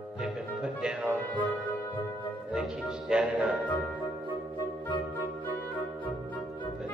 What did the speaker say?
They've been put down, and they keep standing up. But